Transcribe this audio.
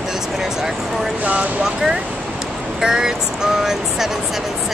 Those winners are Corn Dog Walker, Birds on 777.